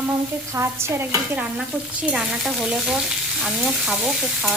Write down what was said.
মামাকে খাওয়াচ্ছি আর একদিকে রান্না করছি। রান্নাটা হলে পর আমিও খাবো, ওকে খাওয়া।